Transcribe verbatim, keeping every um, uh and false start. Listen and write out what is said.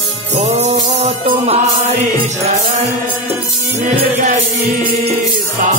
ओ तुम्हारी शरण मिल गई।